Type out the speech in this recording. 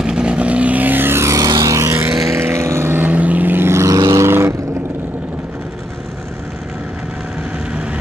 (no speech)